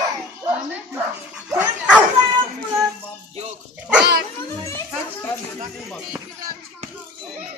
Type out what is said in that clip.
Yok. Var.